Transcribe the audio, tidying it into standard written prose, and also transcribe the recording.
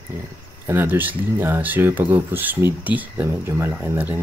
Another sling, Cyriopagopus schmidti. Ito medyo malaki na rin.